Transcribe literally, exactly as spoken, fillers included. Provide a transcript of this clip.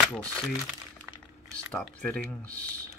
We'll see. Stop fittings.